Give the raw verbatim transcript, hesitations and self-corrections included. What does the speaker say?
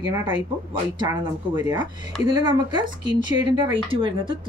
Type white ആണ് നമുക്ക് വരിക. ഇതിൽ നമുക്ക് സ്കിൻ ഷെയ്ഡിന്റെ റേറ്റ് വരുന്നത്.